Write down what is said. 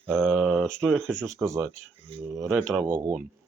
Что я хочу сказать? Ретро-вагон.